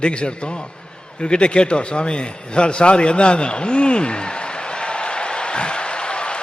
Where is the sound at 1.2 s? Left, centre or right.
Left.